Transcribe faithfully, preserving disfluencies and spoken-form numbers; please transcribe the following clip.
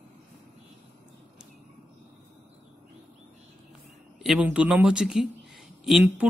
এবং দু নম্বর হচ্ছে কি ইনপুট।